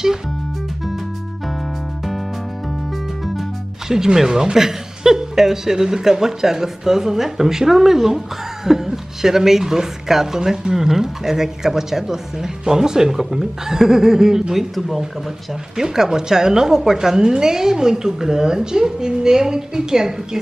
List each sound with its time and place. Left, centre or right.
3.9 s a woman's voice: centre